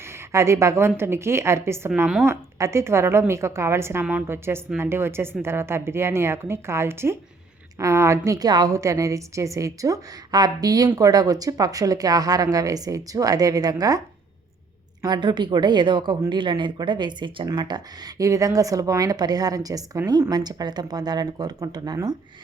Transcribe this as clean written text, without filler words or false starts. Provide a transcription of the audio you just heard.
అది భగవంతునికి అర్పిస్తున్నాము. అతి త్వరలో మీకు కావాల్సిన అమౌంట్ వచ్చేస్తుందండి. వచ్చేసిన తర్వాత ఆ బిర్యానీ ఆకుని కాల్చి అగ్నికి ఆహుతి అనేది చేసేయచ్చు. ఆ బియ్యం కూడా వచ్చి పక్షులకి ఆహారంగా వేసేయచ్చు. అదేవిధంగా 1 రూపీ కూడా ఏదో ఒక హుండీలు అనేది కూడా వేసేయచ్చు అనమాట. ఈ విధంగా సులభమైన పరిహారం చేసుకొని మంచి ఫలితం పొందాలని కోరుకుంటున్నాను.